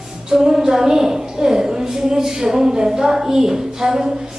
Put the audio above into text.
좋은 점이 1. 음식이 제공된다. 2. 자기